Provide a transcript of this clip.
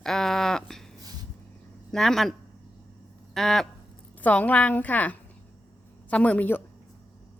น้ำอัน สองลังค่ะ ซัมเมอร์มีเยอะ